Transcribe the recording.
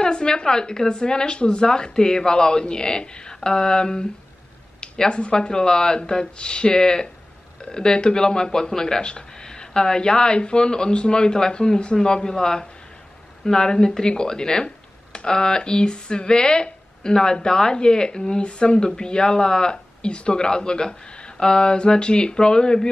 Kada sam ja nešto zahtevala od nje, ja sam shvatila da je to bila moja potpuna greška. Ja iPhone, odnosno novi telefon, nisam dobila naredne 3 godine. I sve nadalje nisam dobijala iz tog razloga. Znači, problem je bio